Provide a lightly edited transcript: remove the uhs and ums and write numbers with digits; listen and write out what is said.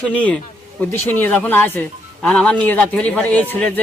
উদ্দেশ্য নিয়ে যখন আসে, আর আমার নিয়ে যেতে হলে পরে এই ছেলের যে।